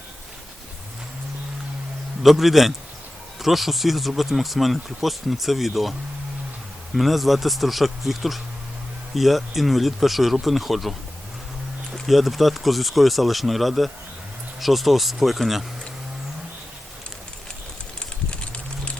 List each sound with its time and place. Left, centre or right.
2.2 s speech: centre
6.9 s speech: centre
12.0 s speech: centre
18.3 s a sound: centre